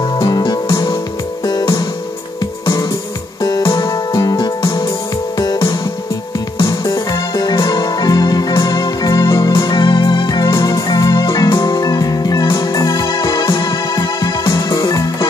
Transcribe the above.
(no speech)